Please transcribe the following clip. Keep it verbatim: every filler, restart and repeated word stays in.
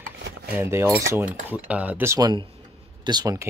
And they also include uh, this one. This one came.